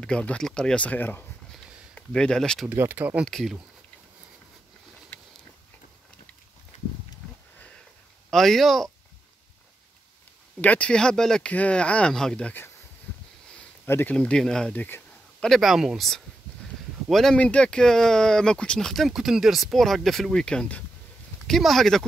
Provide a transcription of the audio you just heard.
شتوتغارت، واحد القرية صغيرة بعيد على شتوتغارت 40 كيلو. ايا قعدت فيها بالك عام هكذاك، هذيك المدينة هذيك قريب عام ونص. وأنا من داك ما كنتش نخدم، كنت ندير sport هكذا في ال week-end كيما هكذا.